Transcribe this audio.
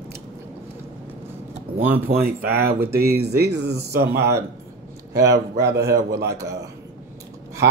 1.5 with these. These is something I'd rather have with like a hot.